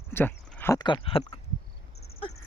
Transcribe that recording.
चल, हात काढ, हात.